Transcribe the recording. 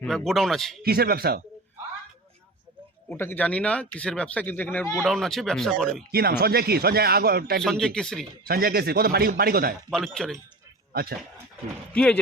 Godown আছে। কিসের ব্যবসা? ওটা কি জানি না কিসের ব্যবসা, কিন্তু এখানে গোডাউন আছে, ব্যবসা করে। কি নাম? সঞ্জয় কি? সঞ্জয় title কি? সঞ্জয় কেশরী। সঞ্জয় কেসরি। কোথায় বাড়ি? বাড়ি কোথায়? বালুচরে। আচ্ছা। কি হয়েছে?